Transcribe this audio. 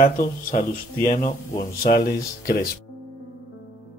Salustiano González Crespo.